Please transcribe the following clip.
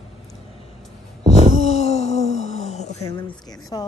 Okay, let me scan it. So